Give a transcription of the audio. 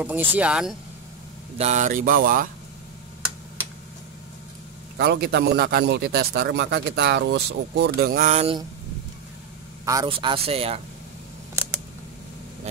Pengisian dari bawah, kalau kita menggunakan multitester maka kita harus ukur dengan arus AC ya. Nah,